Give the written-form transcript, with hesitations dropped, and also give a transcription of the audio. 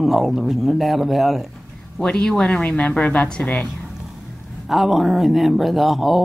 There's no doubt about it. What do you want to remember about today? I want to remember the whole